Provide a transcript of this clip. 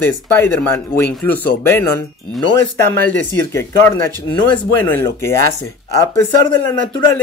de Spider-Man o incluso Venom, no está mal decir que Carnage no es bueno en lo que hace. A pesar de la naturaleza